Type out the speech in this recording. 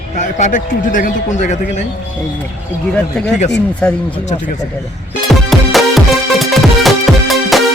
পাটা একটু উঠে দেখেন তো কোন জায়গা থেকে নেই। এই যে গিরার থেকে ঠিক আছে। 3-4 ইঞ্চি। আচ্ছা, ঠিক আছে।